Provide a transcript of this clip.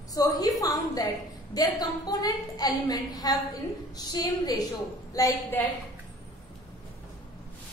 So he found that their component element have in same ratio, like that.